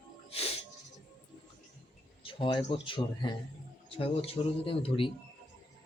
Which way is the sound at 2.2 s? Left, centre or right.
Left.